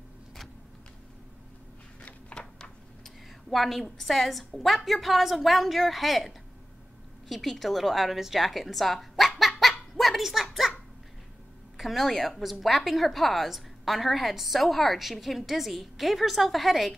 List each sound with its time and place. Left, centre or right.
2.0 s a sound: left
3.0 s a woman's voice: centre
9.4 s belly laugh: centre
11.7 s a woman's voice: centre